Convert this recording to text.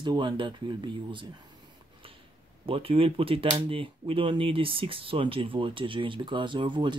The one that we'll be using. But we will put it on the, we don't need the 600 voltage range because our voltage.